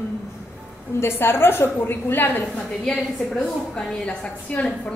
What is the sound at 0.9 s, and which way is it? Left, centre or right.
A woman's voice, left.